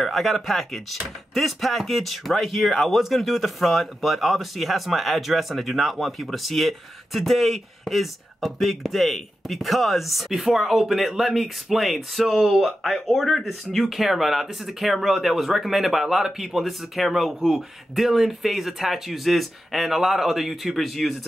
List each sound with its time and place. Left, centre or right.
0.0 s speech: centre